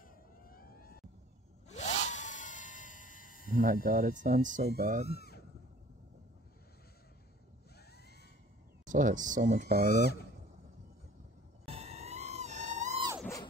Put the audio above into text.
Oh my god, it sounds so bad. Still has so much power though.